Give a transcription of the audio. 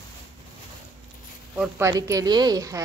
और परी के लिए है।